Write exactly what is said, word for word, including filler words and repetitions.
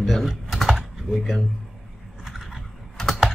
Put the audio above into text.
Then we can.